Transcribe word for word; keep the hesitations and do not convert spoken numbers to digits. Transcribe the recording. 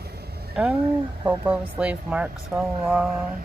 Oh, hobos leave marks all along.